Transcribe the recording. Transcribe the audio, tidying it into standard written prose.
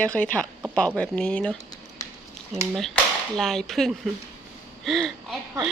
เคยถักกระเป๋าแบบนี้เนาะ เห็นไหม ลายผึ้ง